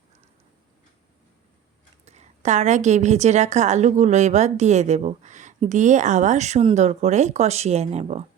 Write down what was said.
তার আগে ভেজে রাখা আলুগুলো এবার দিয়ে দেব। দিয়ে আবার সুন্দর করে কষিয়ে নেব।